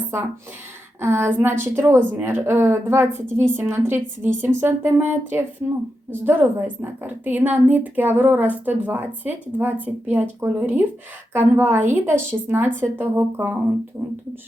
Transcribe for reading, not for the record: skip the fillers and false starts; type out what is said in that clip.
Значить, розмір 28 на 38 см. Ну, здоровезна картина. Нитки Аврора 120, 25 кольорів, канва Аїда 16 каунту. Тут.